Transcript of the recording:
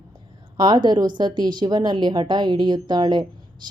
ಆದರೂ ಸತಿ ಶಿವನಲ್ಲಿ ಹಠ ಹಿಡಿಯುತ್ತಾಳೆ.